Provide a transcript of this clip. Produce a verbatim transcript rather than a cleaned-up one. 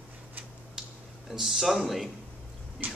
And suddenly, you